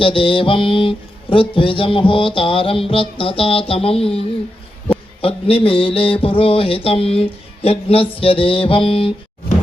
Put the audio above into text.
దేవం ఋత్విజం హోతారం రత్నతాతమం అగ్నిమీలే పురోహితం యజ్ఞస్య దేవం.